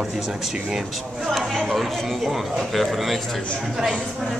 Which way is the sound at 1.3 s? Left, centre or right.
Centre.